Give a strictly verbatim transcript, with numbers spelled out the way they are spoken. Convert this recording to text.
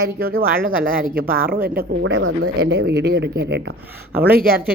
ആയിരിക്കുമെങ്കിൽ വളരെ നല്ലതായിരിക്കും. പാറു എന്റെ കൂടെ വന്ന് എന്നെ വീഡിയോ എടുക്കുകയാണ് കേട്ടോ. അവൾ വിചാരിച്ചു.